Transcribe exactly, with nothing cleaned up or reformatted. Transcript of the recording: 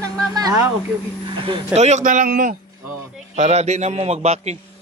Ah, okay, okay. Tuyok na lang mo. Oo. Para di na mo magbaki.